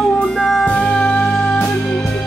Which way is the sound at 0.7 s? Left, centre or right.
Centre.